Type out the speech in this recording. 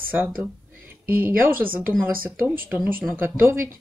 Саду. И я уже задумалась о том, что нужно готовить.